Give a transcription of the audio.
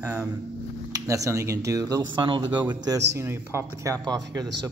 That's something you can do. A little funnel to go with this. You know, you pop the cap off here, the soap.